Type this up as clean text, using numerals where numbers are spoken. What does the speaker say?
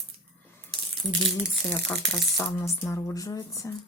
І дивіться, яка краса в нас народжується.